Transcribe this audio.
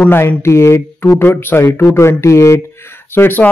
298, 228. So it's